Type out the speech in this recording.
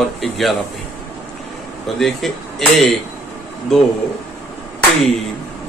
और 11 पे। तो देखिए 1 2 3।